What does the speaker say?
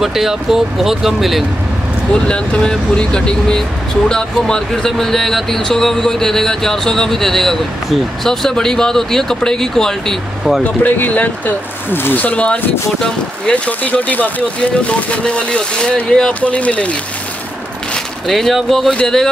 दुपट्टे आपको बहुत कम मिलेंगे, फुल लेंथ में, पूरी कटिंग में। सूट आपको मार्केट से मिल जाएगा, 300 का भी कोई दे देगा, 400 का भी दे देगा कोई। सबसे बड़ी बात होती है कपड़े की क्वालिटी, कपड़े की लेंथ, सलवार की बॉटम, ये छोटी छोटी बातें होती हैं जो नोट करने वाली होती हैं, ये आपको नहीं मिलेंगी। रेंज आपको कोई दे देगा।